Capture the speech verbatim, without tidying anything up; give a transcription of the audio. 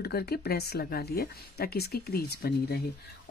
करके प्रेस लगा लिया ताकि इसकी क्रीज बनी रहे।